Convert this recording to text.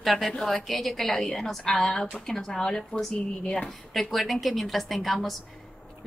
De todo aquello que la vida nos ha dado, porque nos ha dado la posibilidad. Recuerden que mientras tengamos